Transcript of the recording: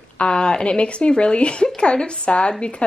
And it makes me really kind of sad because